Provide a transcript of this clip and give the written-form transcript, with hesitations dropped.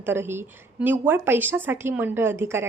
नंतरही निव्वळ पैशासाठी मंडळ अधिकाऱ्या.